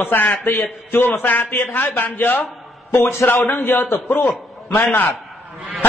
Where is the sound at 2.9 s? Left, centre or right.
Left.